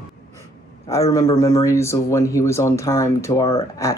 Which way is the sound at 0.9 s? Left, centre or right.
Centre.